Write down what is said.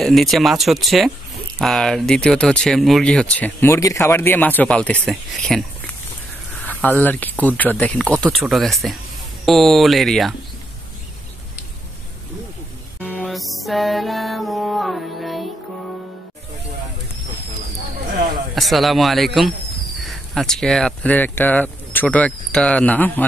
নিচে মাছ হচ্ছে, আর দ্বিতীয়ত হচ্ছে মুরগি হচ্ছে। মুরগির খাবার দিয়ে মাছও পালতেছে। দেখেন আল্লাহর কি কুদরত, দেখেন কত ছোট গাছে, হোল এরিয়া। আসসালামু আলাইকুম। আজকে আপনাদের একটা ছোট একটা না,